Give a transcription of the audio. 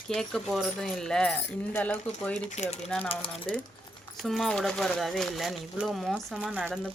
கேட்க போகிறதும் இல்லை. இந்த அளவுக்கு போயிடுச்சு அப்படின்னா நான் உன்னை வந்து சும்மா விட போகிறதாவே இல்லை. நீ இவ்வளோ மோசமாக நடந்து.